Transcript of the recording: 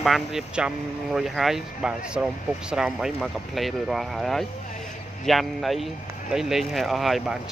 បានរៀបចំរួចហើយបាទស្រោមពុកស្រោមអីមកកាផ្លេរួចរាល់ហើយយ៉ាន់អីលេងហើយអស់ហើយបាទ។